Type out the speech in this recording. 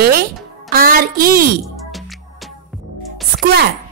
A R E. Square.